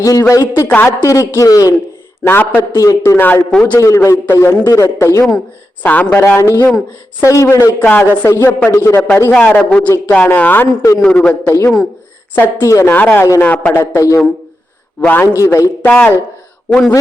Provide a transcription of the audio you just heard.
கையில் வைத்து காத்திருக்கிறேன். 48 நாள் பூஜையில் வைத்த எந்திரத்தையும் சாம்பராணியும் செய்வினைக்காக செய்யப்படுகிற பரிகார பூஜைக்கான ஆண் பெண் உருவத்தையும் சத்திய நாராயணா படத்தையும் வாங்கி வைத்தால் உன்